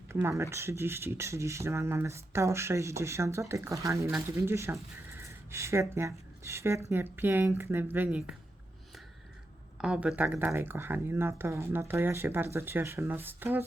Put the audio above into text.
Tu mamy 30 i 30, to mamy 160 zł, kochani, na 90. Świetnie, świetnie, piękny wynik. Oby tak dalej, kochani. No to ja się bardzo cieszę. No 100